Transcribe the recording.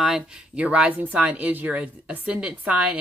Your rising sign is your ascendant sign.